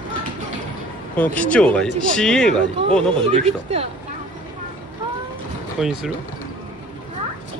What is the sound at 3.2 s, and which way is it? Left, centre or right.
Speech, centre.